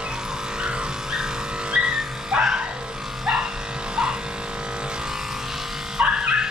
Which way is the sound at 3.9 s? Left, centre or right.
Right.